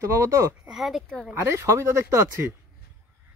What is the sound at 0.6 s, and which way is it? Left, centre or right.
Speech, centre.